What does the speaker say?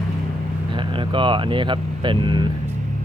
นะฮะแล้วก็อันนี้ครับเป็น